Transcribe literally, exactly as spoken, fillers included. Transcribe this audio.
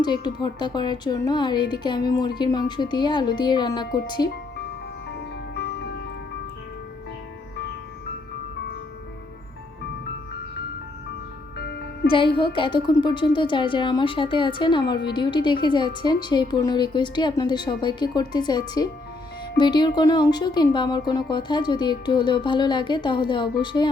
যে একটু ভর্তা করার জন্য। আর এদিকে আমি মুরগির মাংস দিয়ে আলু দিয়ে রান্না করছি। যাই হোক, এতক্ষণ পর্যন্ত যারা যারা আমার সাথে আছেন, আমার ভিডিওটি দেখে যাচ্ছেন, সেই পূর্ণ রিকোয়েস্টটি আপনাদের সবাইকে করতে চাচ্ছি। ভিডিওর কোনো অংশ কিংবা আমার কোনো কথা যদি একটু হলেও ভালো লাগে তাহলে অবশ্যই।